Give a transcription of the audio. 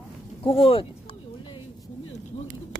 그거. 처음에 원래 보면 벽 이거.